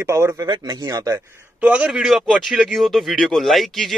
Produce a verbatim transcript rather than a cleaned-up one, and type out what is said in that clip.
Power effect नहीं आता है। तो अगर वीडियो आपको अच्छी लगी हो तो वीडियो को लाइक कीजिए।